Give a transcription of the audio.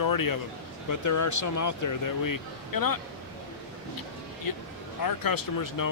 Majority of them, but there are some out there that we, you know, our customers know.